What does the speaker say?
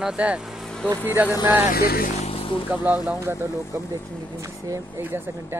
होता है। तो फिर अगर मैं डेली स्कूल का व्लॉग लाऊंगा तो लोग कम देखेंगे, क्योंकि सेम एक जैसा कंटेंट।